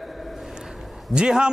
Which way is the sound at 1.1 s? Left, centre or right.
Right.